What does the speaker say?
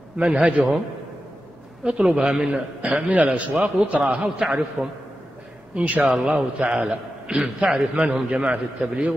منهجهم، اطلبها من الأسواق واقرأها وتعرفهم إن شاء الله تعالى، تعرف من هم جماعة التبليغ.